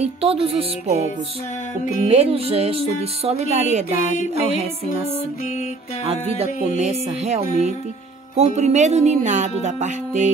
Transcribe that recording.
Em todos os povos, o primeiro gesto de solidariedade ao recém-nascido. A vida começa realmente com o primeiro ninado da parteira.